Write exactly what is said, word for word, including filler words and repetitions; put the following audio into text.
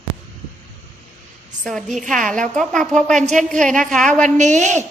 สวัสดีค่ะ เราก็มาพบกันเช่นเคยนะคะ วันนี้